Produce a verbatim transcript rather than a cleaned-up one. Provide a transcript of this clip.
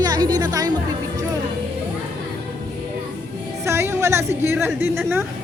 Hindi na tayo magpipicture. Sayang wala si Geraldine, ano?